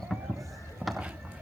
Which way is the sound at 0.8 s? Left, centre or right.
Right.